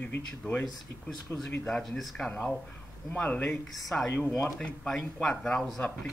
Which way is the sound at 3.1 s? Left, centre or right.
Left.